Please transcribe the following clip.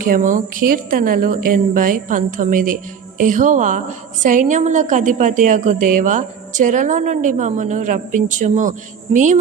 వాక్యము కీర్తనలు 80:19. యెహోవా, సైన్యములకు అధిపతియగు దేవా, చెరలో నుండి మమ్మును రప్పించుము. మేము.